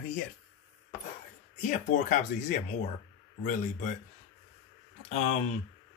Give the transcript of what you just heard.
He had four copies. He had more, really, but.